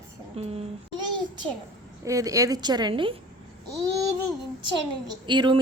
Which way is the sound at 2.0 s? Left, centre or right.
Centre.